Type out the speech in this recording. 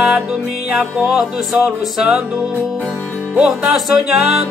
Me acordo soluçando, por tá sonhando.